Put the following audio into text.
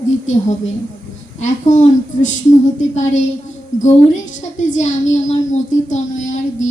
দিতে হবে। এখন প্রশ্ন হতে পারে, গৌরের সাথে যে আমি আমার মতি তনয়ার বিয়ে।